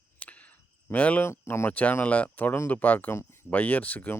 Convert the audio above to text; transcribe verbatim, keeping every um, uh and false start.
மேலும் நம்ம சேனலை தொடர்ந்து பார்க்கும் பையர்ஸுக்கும்.